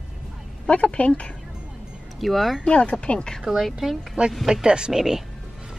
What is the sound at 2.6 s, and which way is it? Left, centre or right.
Speech, left.